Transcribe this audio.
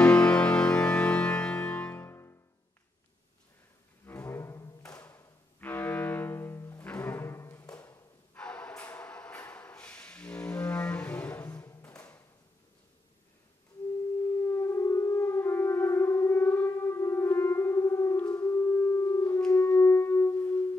(no speech)